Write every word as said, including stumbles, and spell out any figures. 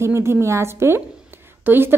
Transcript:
धीमी धीमी आंच पे। तो इस तरह।